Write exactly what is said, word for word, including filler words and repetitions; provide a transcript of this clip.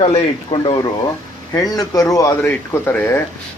ಶಾಲೆ ಇಟ್ಕೊಂಡವರು ಹೆಣ್ಣು ಕರು ಆದ್ರೆ ಇಟ್ಕೋತಾರೆ.